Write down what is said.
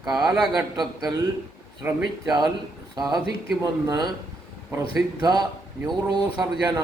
കാലഘട്ടത്തിൽ ശ്രമിച്ചാൽ സാധിക്കുമെന്ന് പ്രസിദ്ധ ന്യൂറോ സർജനായ.